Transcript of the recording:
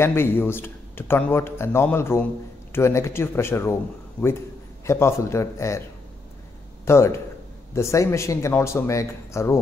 Can be used to convert a normal room to a negative pressure room with HEPA filtered air. Third, the same machine can also make a room